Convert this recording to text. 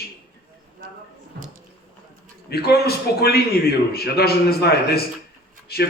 В якомусь поколінні віруючі, я навіть не знаю, десь ще.